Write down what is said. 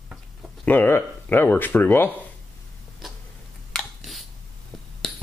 All right, that works pretty well.